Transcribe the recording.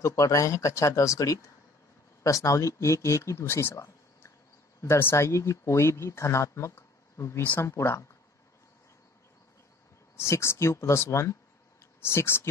तो पढ़ रहे हैं कक्षा 10 गणित प्रश्नावली 1A की दूसरी सवाल। दर्शाइए कि कोई भी धनात्मक विषम पूर्णांक 6q + 1, 6q।